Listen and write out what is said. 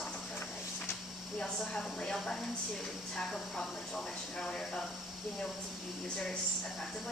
Prototype. We also have a layout button to tackle the problem that Joel mentioned earlier of being able to view users effectively.